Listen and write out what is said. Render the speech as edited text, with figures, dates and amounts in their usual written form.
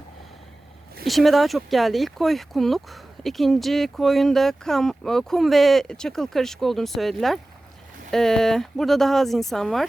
İşime daha çok geldi. İlk koy kumluk. İkinci koyunda kum ve çakıl karışık olduğunu söylediler. Burada daha az insan var.